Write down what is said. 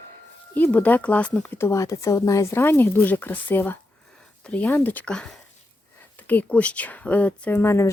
І буде класно квітувати. Це одна із ранніх, дуже красива трояндочка. Такий кущ, це в мене.